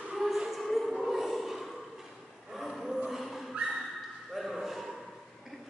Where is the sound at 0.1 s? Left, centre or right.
Centre.